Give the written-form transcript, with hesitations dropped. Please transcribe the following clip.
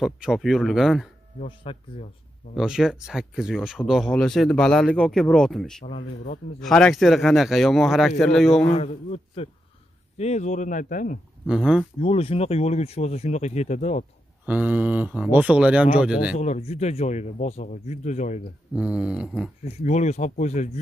Chopib yurilgan. Yoshi 8 yosh. Yoshi 8 yosh. Xudo xohlasa endi balandligi aka 1.60. Balandligi 1.60. Xarakteri qanaqa? Yomon xarakterlar yo'qmi? O'tdi. Eng zo'rini aytaymi? Yo'li shunaqa yo'liga tushib olsa shunaqa ketadi ot. Ha, bosiqlari ham joyida. Bosiqlari juda joyida, bosig'i juda joyida. Shu yo'lga solib qo'ysa.